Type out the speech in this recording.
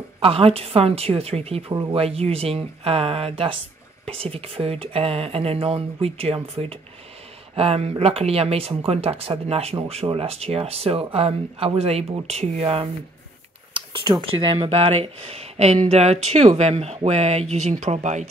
I had to find 2 or 3 people who were using that specific food and a non-wheatgerm food. Luckily, I made some contacts at the national show last year, so I was able to talk to them about it, and 2 of them were using Probite.